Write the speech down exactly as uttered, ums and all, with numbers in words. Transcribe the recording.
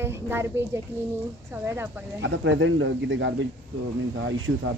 Garbage, cleaning सगळें जावपाक जाय. आतां प्रेजेंट कितें garbage means issues आहा.